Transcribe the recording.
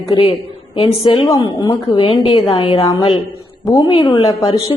இருக்கிறீர். என் செல்வம் உமக்கு வேண்டியதாயிராமல் பூமியில் உள்ள பரிசு.